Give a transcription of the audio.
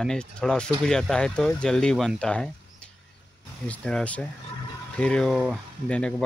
पानी थोड़ा सूख जाता है तो जल्दी बनता है इस तरह से। फिर वो देने के बाद।